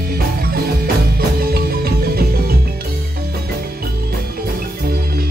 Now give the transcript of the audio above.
(no speech)